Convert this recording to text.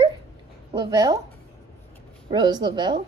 Lavelle, Rose Lavelle.